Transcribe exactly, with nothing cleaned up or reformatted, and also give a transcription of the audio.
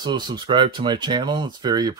Also, subscribe to my channel. It's very